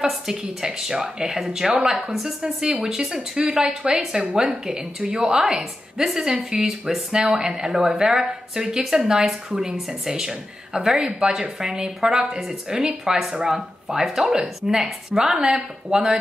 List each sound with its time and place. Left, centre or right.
0.0 s a woman's voice: centre